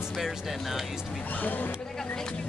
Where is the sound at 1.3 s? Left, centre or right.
Left.